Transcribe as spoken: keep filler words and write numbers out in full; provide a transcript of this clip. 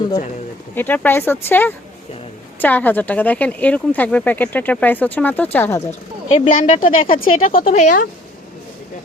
এটার প্রাইস হচ্ছে চার হাজার টাকা। দেখেন, এরকম থাকবে প্যাকেটটা। এটার প্রাইস হচ্ছে মাত্র চার হাজার। এই ব্লেন্ডারটা দেখাচ্ছি, এটা কত ভাইয়া?